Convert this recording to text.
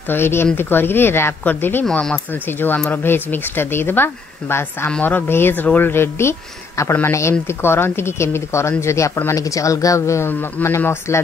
ତ ଏଇଠି ଏମିତି କରିକିରି ର୍ୟାପ୍ କରିଦେଲି। ସେ ଯେଉଁ ଆମର ଭେଜ୍ ମିକ୍ସଟା ଦେଇଦେବା, ବାସ୍ ଆମର veg roll ready. ଆପଣମାନେ ଏମିତି କରନ୍ତି କି କେମିତି କରନ୍ତି? ଯଦି ଆପଣମାନେ କିଛି ଅଲଗା ମାନେ ମସଲା।